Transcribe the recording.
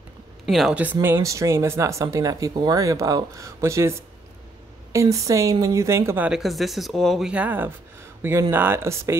You know, just mainstream. It's not something that people worry about, which is insane when you think about it, because this is all we have. We are not a space.